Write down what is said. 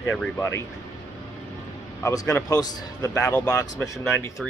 Everybody. I was going to post the Battlbox Mission 93